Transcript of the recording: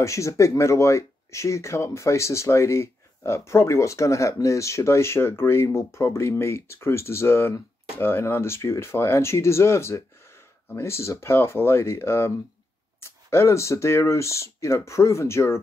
She's a big middleweight. She could come up and face this lady. Probably what's going to happen is Shadasia Green will probably meet Cruz Dezurn in an undisputed fight, and she deserves it. I mean, this is a powerful lady. Elin Cederroos, you know, proven